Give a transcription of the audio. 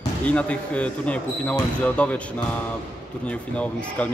I na tych turnieju półfinałowym w Żyrardowie czy na turnieju finałowym w Skalmierzycu.